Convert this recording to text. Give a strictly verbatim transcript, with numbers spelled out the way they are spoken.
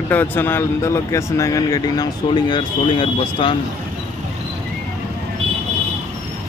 வச்சனால் இந்த லொக்கேஷன் எங்கன்னு கேட்டிங்கன்னா சோளிங்கர், சோளிங்கர் பஸ் ஸ்டாண்ட்.